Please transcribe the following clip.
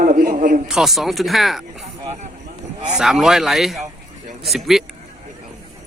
ท่อ 2.5 300 ไหล 10 วิ